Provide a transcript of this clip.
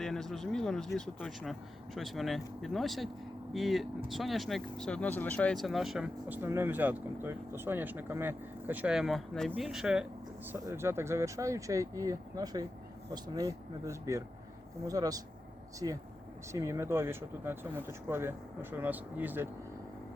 Не зрозуміло, але з лісу точно щось вони відносять. І соняшник все одно залишається нашим основним взятком. Тобто соняшника ми качаємо найбільше, взяток завершаючий і наш основний медозбір. Тому зараз ці сім'ї медові, що тут на цьому точкові, ну, що у нас їздять.